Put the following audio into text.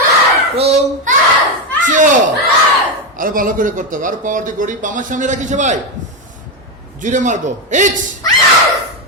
Pro চিও। আরো ভালো করে করতে হবে, আরো পাওয়ার দিয়ে করি। আমার সামনে রাখি সবাই, জুড়ে মারবো। এইচ।